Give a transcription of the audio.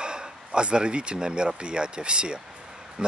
Оздоровительные мероприятия все.